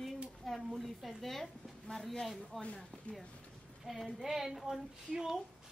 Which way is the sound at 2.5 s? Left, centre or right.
Centre.